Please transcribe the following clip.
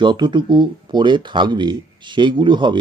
যতটুকু পড়ে থাকবে সেইগুলো হবে।